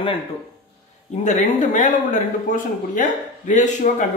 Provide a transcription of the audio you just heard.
And 2. இந்த ரெண்டு மேலே உள்ள ரெண்டு போர்ஷனுக்குரிய ரேஷியோ கண்டு.